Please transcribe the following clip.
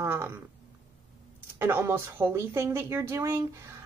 an almost holy thing that you're doing.